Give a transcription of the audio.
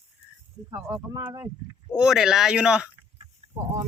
เขาออกก็มาเลย โอ้ ได้หลายอยู่เนาะ พอออม